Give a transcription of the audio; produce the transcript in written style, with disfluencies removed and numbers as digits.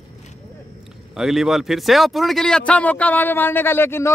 अगली बॉल फिर से और पूर्ण के लिए अच्छा मौका वहां पे मारने का, लेकिन नो।